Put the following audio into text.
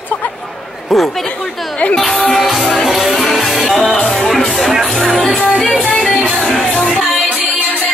Who? Very cool to.